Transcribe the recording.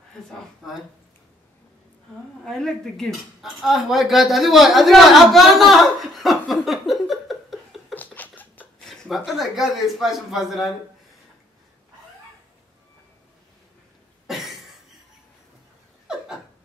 Ay. I like the game. Ah, waa gaad, adi waay, adi waay, hapana. Matana gaad is fashion fasirani.